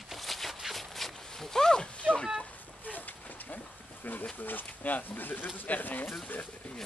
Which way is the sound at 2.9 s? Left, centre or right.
Left.